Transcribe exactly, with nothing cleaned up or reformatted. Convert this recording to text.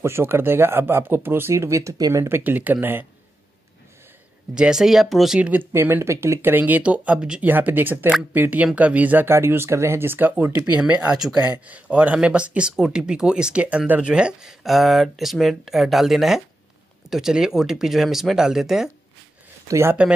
Show कर देगा। अब आपको proceed with payment पे क्लिक करना है। जैसे ही आप proceed with payment पे क्लिक करेंगे तो अब यहाँ पे देख सकते हैं हम पेटीएम का visa card use कर रहे हैं जिसका O T P हमें आ चुका है और हमें बस इस O T P को इसके अंदर जो है इसमें डाल देना है। तो चलिए O T P जो है हम इसमें डाल देते हैं। तो यहाँ पे मैं।